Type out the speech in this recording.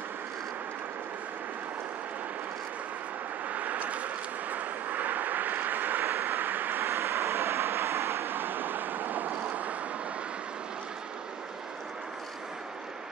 (no speech)